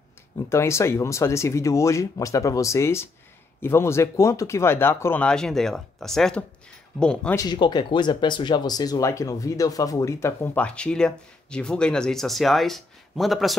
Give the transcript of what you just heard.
Então é isso aí, vamos fazer esse vídeo hoje, mostrar para vocês e vamos ver quanto que vai dar a cronagem dela, tá certo? Bom, antes de qualquer coisa, peço já a vocês o like no vídeo, favorita, compartilha, divulga aí nas redes sociais, manda para seu